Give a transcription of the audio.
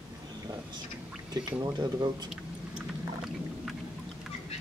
Ja, tikken nooit uit rood.